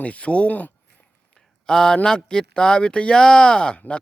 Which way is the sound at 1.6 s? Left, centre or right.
Centre.